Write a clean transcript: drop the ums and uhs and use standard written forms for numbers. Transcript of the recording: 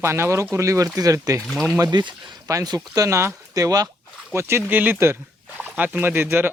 पाण्याबरोबर कुर्ली वरती चढते. मग मधीच पाणी सुकतं ना, तेव्हा क्वचित गेली तर आतमध्ये जर.